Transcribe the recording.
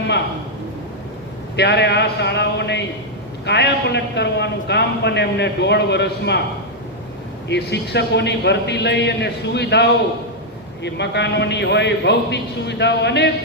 ત્યારે આ શાળાઓને કાયાપલટ કરવાનું કામ પણ એમને 1.5 વર્ષમાં એ શિક્ષકોની ભરતી લઈ અને સુવિધાઓ, એ મકાનોની હોય, ભૌતિક સુવિધાઓ, અનેક.